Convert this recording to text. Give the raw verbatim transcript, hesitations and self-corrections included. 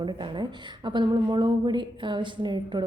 കൊണ്ടിട്ടാണ്. അപ്പോൾ നമ്മൾ മുളക് പൊടി ആവശ്യത്തിന് ഇട്ട് കൊടുക്കും.